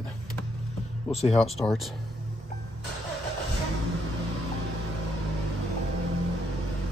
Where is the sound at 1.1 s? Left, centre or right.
Left.